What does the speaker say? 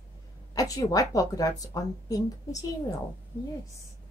Actually, white polka dots on pink material. Yes.